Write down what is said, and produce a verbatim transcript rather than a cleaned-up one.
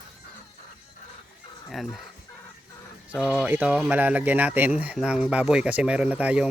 Yan. So ito malalagyan natin ng baboy kasi mayroon na tayong